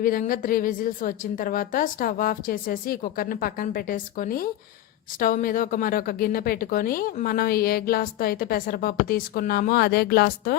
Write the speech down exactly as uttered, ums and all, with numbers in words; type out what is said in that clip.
ఈ విధంగా three whistles వచ్చిన తర్వాత స్టవ్ ఆఫ్ చేసేసి ఈ కుక్కర్ని పక్కన పెట్టేసుకొని స్టవ్ మీద ఒక మరొక గిన్నె పెట్టుకొని మనం ఏ గ్లాస్తో అయితే పెసరపప్పు తీసుకున్నామో అదే గ్లాస్తో.